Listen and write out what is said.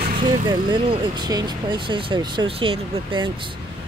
Here, they're little exchange places. They're associated with banks.